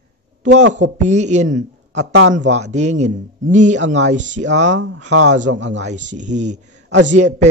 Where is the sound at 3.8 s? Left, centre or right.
Right.